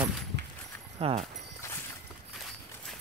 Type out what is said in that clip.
5